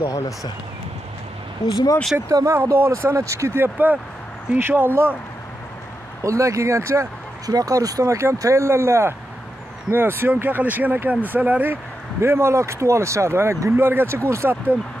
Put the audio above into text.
Xudo xohlasa. O'zim ham shu yerdaman, xudo xohlasa ana chiqib ketyapman. Inshaalloh qo'ldan kelgancha shunaqa Rustam akam tayyorlarlarni syomka qilishgan ekan desalaring, bemalol kutib olishadi. Mana gullargacha ko'rsatdim.